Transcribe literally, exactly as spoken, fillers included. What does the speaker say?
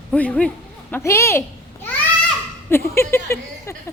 อุ้ยอุ้ยมาพี่